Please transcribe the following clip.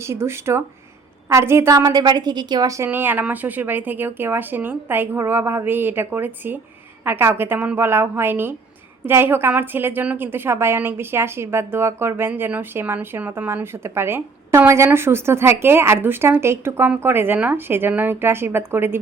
বেশি দুষ্ট। আর যেহেতু আমাদের বাড়ি থেকে কেউ আসেনি আর আমার শ্বশুর বাড়ি থেকেও কেউ আসেনি, তাই ঘরোয়াভাবেই এটা করেছি, আর কাউকে তেমন বলাও হয়নি। যাই হোক, আমার ছেলের জন্য কিন্তু সবাই অনেক বেশি আশীর্বাদ দোয়া করবেন যেন সে মানুষের মতো মানুষ হতে পারে, সময় যেন সুস্থ থাকে আর দুষ্টামিটা একটু কম করে যেন, সেজন্য আমি একটু আশীর্বাদ করে দিব।